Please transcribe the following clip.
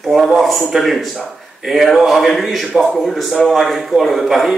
Pour l'avoir soutenu, ça. Et alors avec lui, j'ai parcouru le salon agricole de Paris.